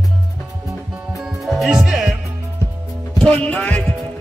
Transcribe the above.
Is here tonight.